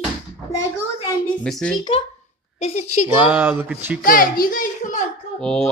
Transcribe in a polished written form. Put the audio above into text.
Legos, and this is Chica. This is Chica. Wow, look at Chica. Guys, you guys come on. Come on. Oh,